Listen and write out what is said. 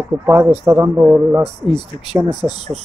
Ocupado, está dando las instrucciones a sus